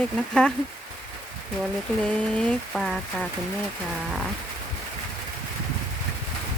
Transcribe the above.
ๆนะคะ ตัวเล็กๆปลาค่ะคุณแม่ค่ะ